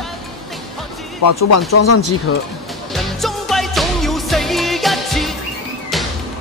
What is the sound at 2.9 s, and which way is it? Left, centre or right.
Music, centre.